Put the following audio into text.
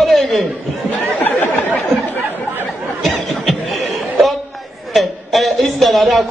Again. Instead of that.